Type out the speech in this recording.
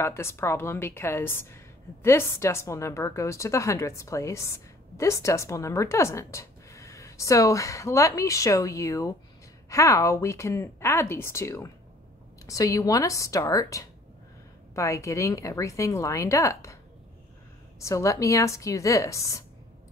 About this problem because this decimal number goes to the hundredths place, this decimal number doesn't. So let me show you how we can add these two. So you want to start by getting everything lined up. So let me ask you this.